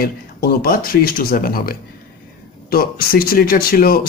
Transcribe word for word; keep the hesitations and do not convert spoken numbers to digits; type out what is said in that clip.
অনুপাত three is to seven হবে। তো সিক্সটি লিটার ছিল।